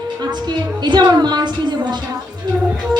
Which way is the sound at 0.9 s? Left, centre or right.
Right.